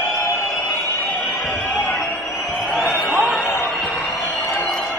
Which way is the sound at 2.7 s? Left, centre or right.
Centre.